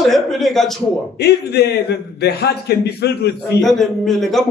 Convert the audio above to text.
Ge pelo e ka tshoga, If the heart can be filled with fear, and then mmele ka.